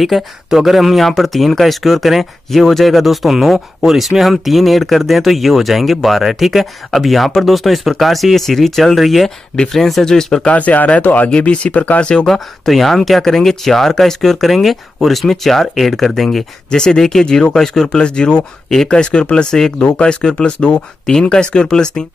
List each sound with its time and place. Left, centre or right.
0.1 s speech: centre
10.5 s speech: left
11.2 s speech: left
12.0 s speech: centre
12.3 s speech: centre
16.7 s speech: centre